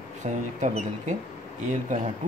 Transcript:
संयोजकता बदल के Al का यहाँ 2।